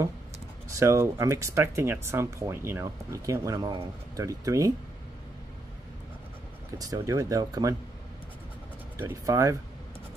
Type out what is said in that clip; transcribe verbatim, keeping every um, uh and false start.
So I'm expecting at some point, you know, you can't win them all. thirty-three. Could still do it though. Come on. thirty-five.